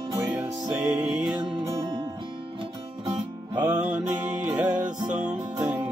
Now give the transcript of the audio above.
Way of saying, honey has something.